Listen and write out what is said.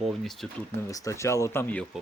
Повністю тут не вистачало, там є в